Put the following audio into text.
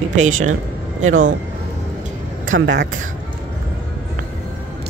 Be patient. It'll come back.